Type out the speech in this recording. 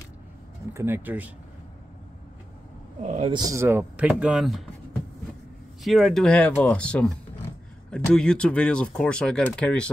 And connectors. This is a paint gun. Here I do have some, I do YouTube videos, of course, so I got to carry